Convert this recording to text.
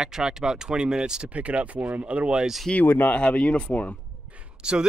Backtracked about 20 minutes to pick it up for him. Otherwise, he would not have a uniform. So